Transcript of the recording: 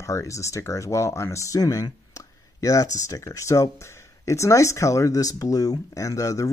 Part is a sticker as well, I'm assuming. Yeah, that's a sticker. So it's a nice color, this blue, and the